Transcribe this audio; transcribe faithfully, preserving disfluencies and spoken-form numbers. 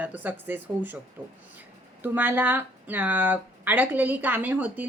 तो सक्सेस होऊ शकतो. तुम्हाला अडकलेली कामे होतील.